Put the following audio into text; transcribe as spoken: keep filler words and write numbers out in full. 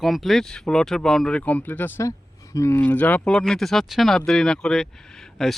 Complete, প্লটের boundary complete আছে। যারা প্লট নিতে চাচ্ছেন আর দেরি না করে।